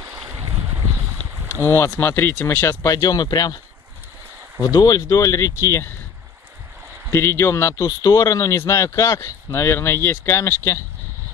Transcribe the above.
Вот, смотрите, мы сейчас пойдем и прям вдоль реки. Перейдем на ту сторону, не знаю как. Наверное, есть камешки.